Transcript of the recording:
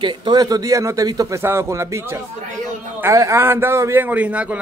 Que todos estos días no te he visto pesado con las bichas. Has andado bien original con